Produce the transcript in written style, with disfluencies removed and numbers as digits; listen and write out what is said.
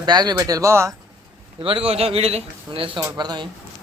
బ్యాగ్లో పెట్టాలి బావా. ఇది పట్టుకోవచ్చు, వీడియోది మనం వేస్తాం, పెడదాం.